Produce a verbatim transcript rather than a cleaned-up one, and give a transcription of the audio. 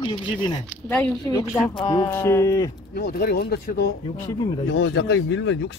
육십이네. 나 육십이다. 육십. 요 대가리 온도 치도 육십입니다. 요 작가리 밀면 육십.